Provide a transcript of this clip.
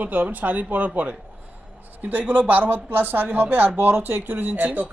করতে পারবেন শাড়ি পরার পরে। কিন্তু এগুলো 12 হাত প্লাস শাড়ি হবে, আর বড় হচ্ছে 41 ইঞ্চি। এত।